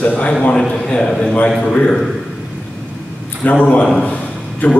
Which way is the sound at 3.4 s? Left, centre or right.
Left.